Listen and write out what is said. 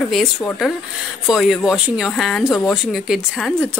Waste water for washing your hands or washing your kids' hands. It's